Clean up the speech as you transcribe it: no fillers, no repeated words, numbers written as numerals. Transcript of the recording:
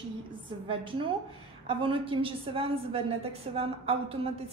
Zvednu a ono tím, že se vám zvedne, tak se vám automaticky